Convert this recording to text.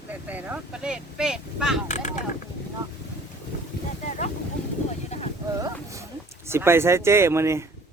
แต่เนาะ ประเดชเป็ดปากแล้วเจ้าเนาะ แต่เราอุ้มตัวอยู่นะคะ เออ สิไปใช้เจ้มื้อนี้